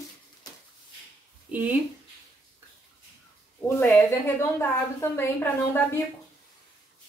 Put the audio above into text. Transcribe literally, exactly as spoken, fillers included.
E o leve arredondado também, pra não dar bico.